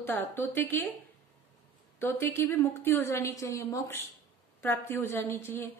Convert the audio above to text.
तोते की भी मुक्ति हो जानी चाहिए, मोक्ष प्राप्ति हो जानी चाहिए।